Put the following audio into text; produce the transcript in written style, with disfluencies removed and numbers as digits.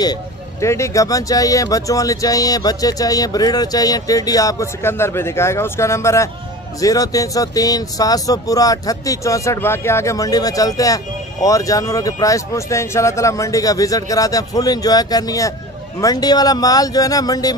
Teddy गबन चाहिए, बच्चों वाले चाहिए, बच्चे चाहिए, ब्रीडर चाहिए, टेडी आपको सिकंदर पे दिखाएगा। उसका नंबर है 0303 700 पूरा 3864। बाकी आगे मंडी में चलते हैं और जानवरों के प्राइस पूछते हैं। इंशाअल्लाह ताला मंडी का विजिट कराते हैं, फुल एंजॉय करनी है। मंडी वाला माल जो है ना, मंडी।